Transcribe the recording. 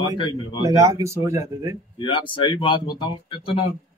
वाकई में, लगा के सो जाते थे। यार सही बात बताऊं, इतना।